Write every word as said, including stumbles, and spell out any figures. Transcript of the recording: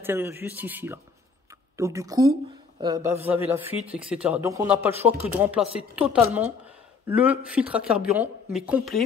Juste ici, là. Donc du coup, euh, bah, vous avez la fuite, et cetera. Donc on n'a pas le choix que de remplacer totalement le filtre à carburant, mais complet.